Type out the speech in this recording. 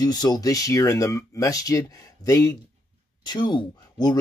Do so this year in the masjid, they too will.